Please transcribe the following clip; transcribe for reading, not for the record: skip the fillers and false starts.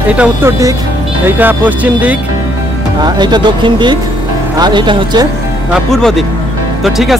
এটা উত্তর দিক, এইটা পশ্চিম দিক, এটা দক্ষিণ দিক, আর এটা হচ্ছে পূর্ব দিক। তো ঠিক আছে।